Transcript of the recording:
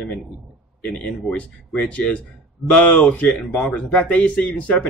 an invoice, which is bullshit and bonkers. In fact, they used to even set up